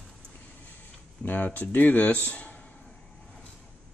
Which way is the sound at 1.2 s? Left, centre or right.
Left.